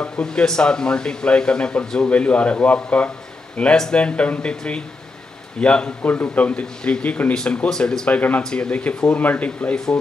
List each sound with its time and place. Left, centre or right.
0.0 s speech: centre